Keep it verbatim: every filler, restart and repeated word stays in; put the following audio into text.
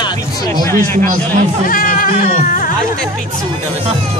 Ho visto una smorfia di Matteo. Alta e pizzuta questa.